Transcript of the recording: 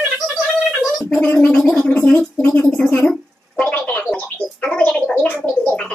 Pwede ba natin maibalik ulit kahit mamatay si nanay? Ibalik natin ito sa husgado. Pwede pa rin, Sir Raffy, Jeopardy. Ang double jeopardy po, yun lang ang tumitigil para sa